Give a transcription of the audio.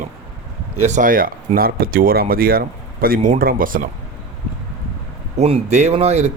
ஏசாயா 41ஆம் அதிகாரம் 13ஆம் வசனம். உன் தேவனாயிருக்கிற.